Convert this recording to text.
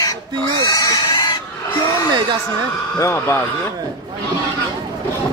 Tinha uma média assim, né? É uma base, né? É.